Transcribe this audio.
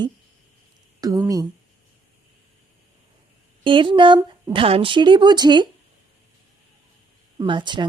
তুমি। এর নাম ধানসিঁড়ি বুঝি? মাছরাঙা।